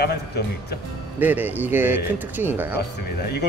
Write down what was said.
까만색 점이 있죠? 네네, 이게 네, 큰 특징인가요? 맞습니다. 이걸.